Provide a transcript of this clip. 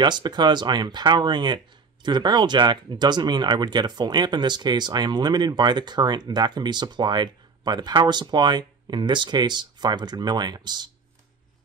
Just because I am powering it through the barrel jack doesn't mean I would get a full amp in this case. I am limited by the current that can be supplied by the power supply, in this case, 500 milliamps.